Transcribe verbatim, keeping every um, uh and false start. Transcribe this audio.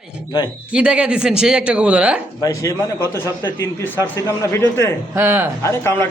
ভাই। কি দেখা দিচ্ছেন সেই একটা কবুতর, হ্যাঁ? ভাই, সে মানে গত সপ্তাহে তিন পিস ছাড়ছিলাম না ভিডিওতে? হ্যাঁ। আরে কামড়া।